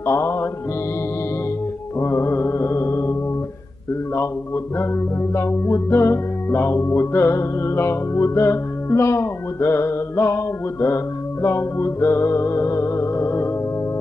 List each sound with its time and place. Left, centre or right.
0.0 s music: left
2.0 s music: left
5.3 s music: left